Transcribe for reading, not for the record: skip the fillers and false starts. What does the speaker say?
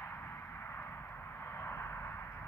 (no speech)